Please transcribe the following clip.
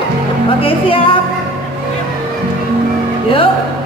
Oke, siap. Yuk.